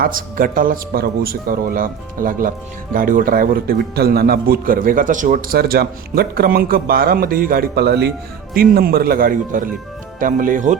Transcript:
आज गटालाच पराभव स्वीकारावा लागला. गाडीवर ड्रायव्हर होते विठ्ठल नाना बुतकर. वेगाचा शेवट सर्जा. गट क्रमांक 12मध्ये ही गाडी पळाली. 3 नंबरला गाडी उतरली. त्यामुळे होत.